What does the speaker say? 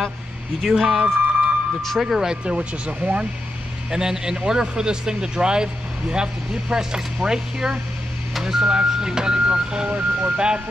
You do have the trigger right there, which is a horn. And then in order for this thing to drive, you have to depress this brake here, and this will actually let it go forward or backward.